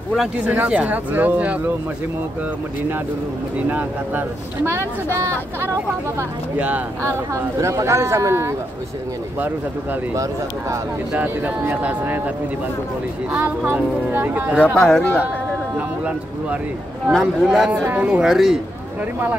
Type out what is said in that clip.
Pulang di Indonesia? Belum, masih mau ke Medina dulu, Medina, Qatar. Kemarin sudah ke Arafah, Bapak? Ya. Alhamdulillah. Berapa kali sampean ini, Pak? Wis ngene? Baru satu kali. Baru satu kali. Kita tidak punya tasreh tapi dibantu polisi. Alhamdulillah. Jadi kita Berapa hari, Pak? 6 bulan 10 hari. 6 bulan 10 hari. Dari Malang.